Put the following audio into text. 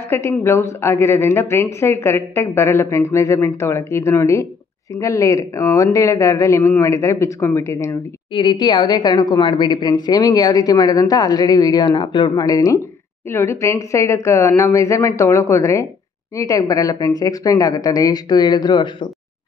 Cutting blouse ಆಗಿರೋದ್ರಿಂದ front side ಕರೆಕ್ಟಾಗಿ ಬರಲ್ಲ ಫ್ರೆಂಡ್ಸ್ ಮೆಜರ್ಮೆಂಟ್ ತೊಗೊಳಕ್ಕೆ. ಇದು ನೋಡಿ, ಸಿಂಗಲ್ ಲೇಯರ್ ಒಂದೇಳೆ ದಾರದಲ್ಲಿ ಎಮ್ಮಿಂಗ್ ಮಾಡಿದರೆ ಬಿಚ್ಕೊಂಡ್ಬಿಟ್ಟಿದೆ ನೋಡಿ. ಈ ರೀತಿ ಯಾವುದೇ ಕಾರಣಕ್ಕೂ ಮಾಡಬೇಡಿ ಫ್ರೆಂಡ್ಸ್. ಎಮ್ಮಿಂಗ್ ಯಾವ ರೀತಿ ಮಾಡೋದಂತ ಆಲ್ರೆಡಿ ವೀಡಿಯೋನ ಅಪ್ಲೋಡ್ ಮಾಡಿದ್ದೀನಿ. ಇಲ್ಲಿ ನೋಡಿ, ಫ್ರಂಟ್ ಸೈಡಕ್ಕೆ ನಾವು ಮೆಜರ್ಮೆಂಟ್ ತೊಗೊಳಕ್ಕೆ ಹೋದರೆ ನೀಟಾಗಿ ಬರಲ್ಲ ಫ್ರೆಂಡ್ಸ್, ಎಕ್ಸ್ಪೆಂಡ್ ಆಗುತ್ತೆ ಅದು ಎಷ್ಟು ಹೇಳಿದ್ರು ಅಷ್ಟು.